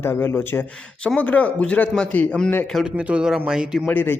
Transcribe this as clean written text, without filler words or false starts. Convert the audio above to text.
આવેલો છે. સમગ્ર ગુજરાતમાંથી અમને ખેડૂત મિત્રો દ્વારા માહિતી મળી રહી.